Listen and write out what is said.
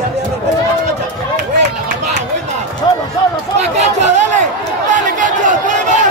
Buena, mamá, buena. Solo, solo, solo. ¡Cancha, dale! ¡Dale, cancha! ¡Dale más!